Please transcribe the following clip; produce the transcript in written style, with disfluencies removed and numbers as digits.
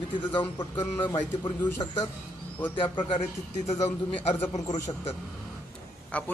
तिथं जाऊन पटकन माहिती पण घेऊ शकतात व त्या प्रकारे तिथं जाऊन तुम्ही अर्ज पण करू शकतात. आपण.